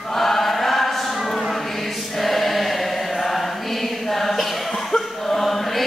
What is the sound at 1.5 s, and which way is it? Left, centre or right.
Choir, centre.